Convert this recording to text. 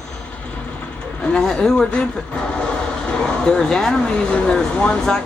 And who are them? There's enemies and there's ones I